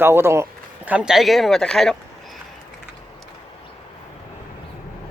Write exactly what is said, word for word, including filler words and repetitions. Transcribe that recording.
เราก็ต้องทำใจแกไม่ว่าจะใครหรอก